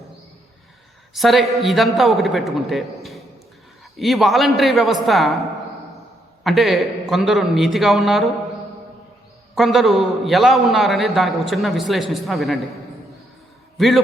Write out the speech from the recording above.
సరే, ఇదంతా ఒకటి పెట్టుకుంటే ఈ వాలంటరీ వ్యవస్థ అంటే కొందరు నీతిగా ఉన్నారు, కొందరు ఎలా ఉన్నారనేది దానికి ఒక చిన్న విశ్లేషణ ఇస్తున్నా, వినండి. వీళ్ళు.